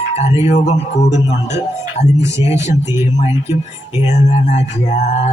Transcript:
കരയോഗം കൂടുന്നുണ്ട്. അതിനുശേഷം തീരുമാനിക്കും ഏതാണ് ആ.